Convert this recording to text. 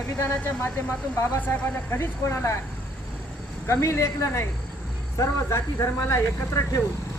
संविधानाच्या माध्यमातून बाबासाहेबांना कधीच कोणाला कमी लेखलं नाही. सर्व जाती धर्माला एकत्र ठेवून.